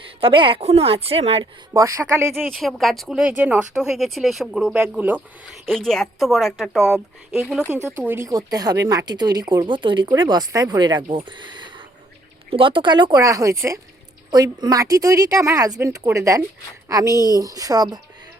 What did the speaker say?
তবে এখনও আছে আমার বর্ষাকালে যে এইসব গাছগুলো এই যে নষ্ট হয়ে গেছিলো, এইসব গ্রো ব্যাগগুলো, এই যে এত বড় একটা টব, এগুলো কিন্তু তৈরি করতে হবে। মাটি তৈরি করব, তৈরি করে বস্তায় ভরে রাখবো। গতকালও করা হয়েছে। ওই মাটি তৈরিটা আমার হাজব্যান্ড করে দেন, আমি সব।